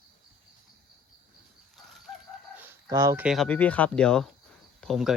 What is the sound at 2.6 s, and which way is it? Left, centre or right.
Speech, centre.